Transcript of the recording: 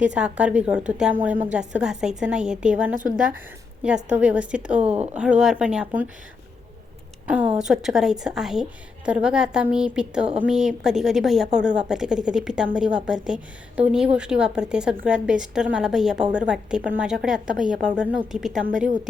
त्याचा आकार बिघडतो, त्यामुळे मग जास्त घासायचं नाही आहे. देवांनासुद्धा जास्त व्यवस्थित हळूवारपणे आपण स्वच्छ करायचं आहे. तर बघा आता मी कधी कधी भैया पावडर वापरते, कधी कधी पितांबरी वापरते, दोन्ही गोष्टी वापरते. सगळ्यात बेस्ट तर मला भैया पावडर वाटते, पण माझ्याकडे आत्ता भैया पावडर नव्हती, पितांबरी होती.